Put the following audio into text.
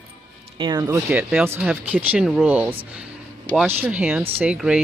And look at, they also have kitchen rules. Wash your hands, say grace.